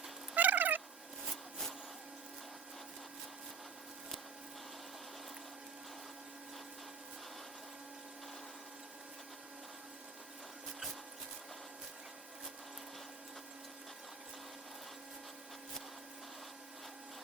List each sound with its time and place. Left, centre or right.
0.3 s fowl: right